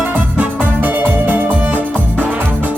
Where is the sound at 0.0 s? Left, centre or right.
Right.